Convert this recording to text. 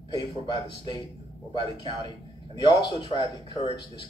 Paid for by the state or by the county. And they also tried to encourage this.